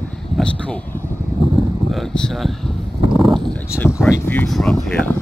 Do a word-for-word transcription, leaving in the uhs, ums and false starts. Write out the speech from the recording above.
That's cool. But uh, it's a great view from up here.